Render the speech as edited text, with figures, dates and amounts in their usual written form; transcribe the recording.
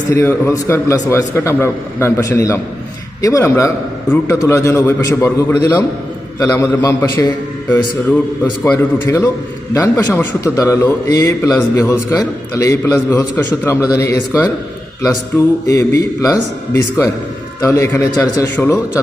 Three whole square plus Y স্কোয়ারটা আমরা ডান পাশে নিলাম। এবার আমরা রুটটা তোলার জন্য উভয় পাশে বর্গ করে দিলাম। তাহলে আমাদের বাম পাশে স্কোয়ার রুট উঠে গেল। ডান পাশে আমার সূত্র দাঁড়ালো A plus B whole square। তাহলে A plus B whole square সূত্র আমরা জানি A square plus two AB plus B square। তাহলে এখানে চার চার 16, চার।